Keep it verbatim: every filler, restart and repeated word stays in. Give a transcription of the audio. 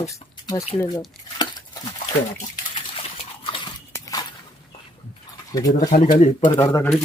बसलेलो. चल आता. त्याच्यात आता खाली खाली परत अर्धा खाली.